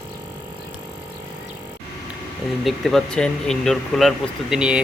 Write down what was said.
দেখতে পাচ্ছেন ইনডোর খোলার প্রস্তুতি নিয়ে।